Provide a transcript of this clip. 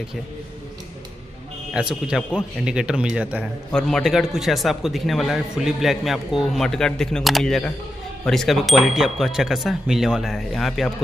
देखिए ऐसे कुछ आपको इंडिकेटर मिल जाता है। और मडगार्ड कुछ ऐसा आपको दिखने वाला है, फुली ब्लैक में आपको मडगार्ड देखने को मिल जाएगा और इसका भी क्वालिटी आपको अच्छा खासा मिलने वाला है। यहाँ पे आपको।